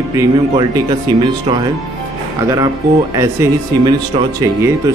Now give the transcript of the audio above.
Premium quality का सीमेन straw है। अगर आपको ऐसे ही सीमेन स्ट्रॉ चाहिए तो।